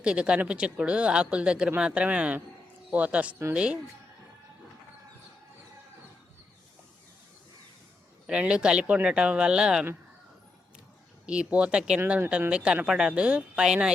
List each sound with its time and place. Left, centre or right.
0.0 s speech: centre
8.3 s speech: centre
11.3 s speech: centre